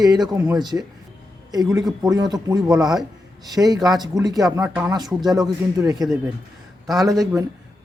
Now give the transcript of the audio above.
এইরকম হয়েছে, এইগুলিকে পরিণত কুঁড়ি বলা হয়। সেই গাছগুলিকে আপনার টানা সূর্যালোকে কিন্তু রেখে দেবেন, তাহলে দেখবেন।